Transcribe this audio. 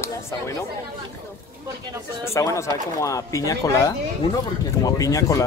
Está bueno. Está bueno, sabe como a piña colada. Uno porque como a piña colada.